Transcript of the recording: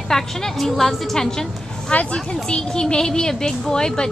Affectionate and he loves attention. As you can see, he may be a big boy, but